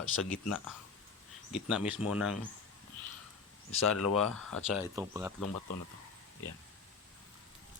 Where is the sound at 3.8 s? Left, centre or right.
Left.